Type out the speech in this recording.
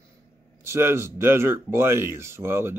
It says Desert Blaze. Well, the